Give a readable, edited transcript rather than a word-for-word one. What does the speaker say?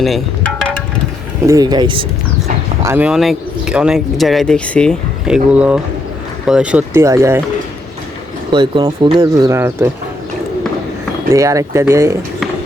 নেই। দেখি গাইস, আমি অনেক অনেক জায়গায় দেখছি এগুলো বলে সত্যি হয়ে যায়। কই কোনো ফুলের না তো। দিয়ে আরেকটা দিয়ে।